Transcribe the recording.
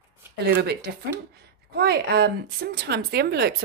A little bit different. Quite, sometimes the envelopes